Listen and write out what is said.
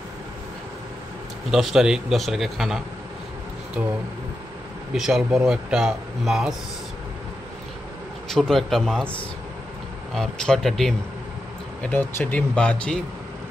10 তারিখ, 10 তারিখে খানা। তো বিশাল বড় একটা মাছ, ছোট একটা মাছ আর 6টা ডিম। এটা হচ্ছে ডিম ভাজি।